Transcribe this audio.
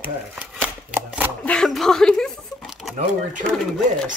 Pack. That box. That box. No returning this.